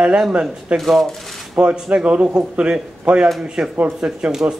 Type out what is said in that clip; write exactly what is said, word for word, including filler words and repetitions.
Element tego społecznego ruchu, który pojawił się w Polsce w ciągu